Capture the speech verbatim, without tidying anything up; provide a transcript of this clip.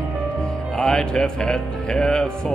I'd have had her for.